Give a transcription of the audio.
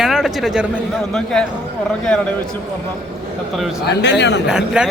അടച്ചില്ല Germany. ഒന്നും ഒരെണ്ണം Canada വെച്ചും ഒരെണ്ണം എത്ര വെച്ചു.